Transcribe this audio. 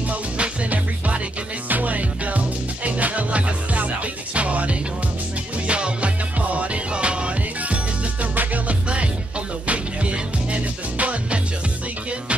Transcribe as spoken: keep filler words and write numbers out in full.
More drinks and everybody get their swing on. Ain't nothing like a South Beach party. We all like to party hardy. It's just a regular thing on the weekend. And if it's fun that you're seeking,